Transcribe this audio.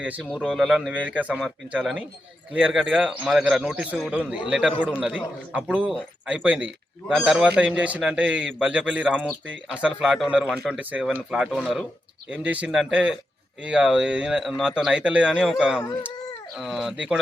చేసి 3 రోజులలో నివేదిక సమర్పించాలని క్లియర్ కట్గా మా దగ్గర నోటీసు కూడా ఉంది, లెటర్ కూడా ఉన్నది. అప్పుడు అయిపోయింది. దాని తర్వాత ఏం చేసిందంటే ఈ బలిజపల్లి రామ్మూర్తి అసలు flat owner, 127 flat owner ఏం చేసిందంటే ఇక నాతో అయితలేదని ఒక దీకొండ.